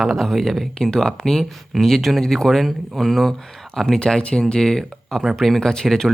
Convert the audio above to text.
আলাদা হয়ে যাবে। কিন্তু আপনি নিজের জন্য যদি করেন, অন্য আপনি চাইছেন যে আপনার প্রেমিকা ছেড়ে চলে।